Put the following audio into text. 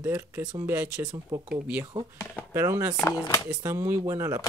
Que es un VHS un poco viejo, pero aún así está muy buena la